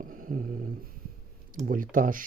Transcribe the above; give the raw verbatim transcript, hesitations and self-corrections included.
е, вольтаж.